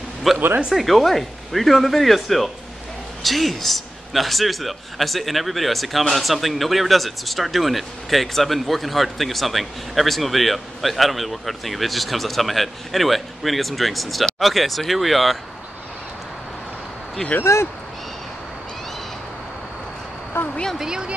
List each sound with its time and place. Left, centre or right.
0.3 s a man's voice: centre
17.2 s speech: centre
20.4 s a woman's voice: left
20.7 s a woman's voice: centre